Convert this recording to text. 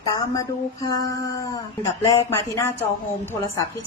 ตามมาดูค่ะอันดับแรกมาที่หน้าจอ home โทรศัพท์ที่